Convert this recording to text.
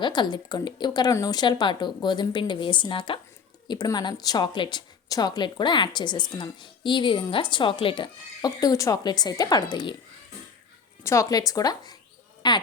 కలిపుకోండి. ఒక 2 నిమిషాల పాటు గోధుమ పిండి వేసినాక ఇప్పుడు మనం చాక్లెట్ కూడా యాడ్ చేసేసుకుందాం. ఈ విధంగా చాక్లెట్ ఒక 2 చాక్లెట్స్ అయితే పడతాయి. చాక్లెట్స్ కూడా యాడ్.